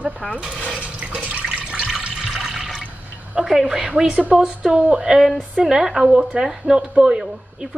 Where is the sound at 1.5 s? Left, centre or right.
Right.